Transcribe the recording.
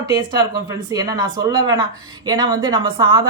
டேஸ்ட்டாக இருக்கும் ஃப்ரெண்ட்ஸ். ஏன்னா நான் சொல்ல வேணாம், ஏன்னா வந்து நம்ம சாதா